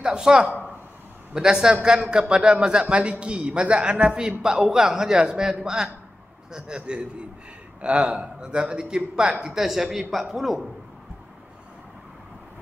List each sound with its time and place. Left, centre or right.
0.0 s a man's voice: centre